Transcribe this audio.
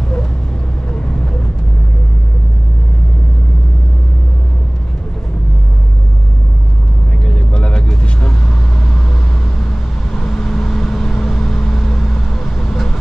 Engedjek be a levegőt is, nem?